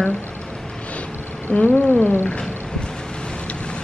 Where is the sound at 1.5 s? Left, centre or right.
Left.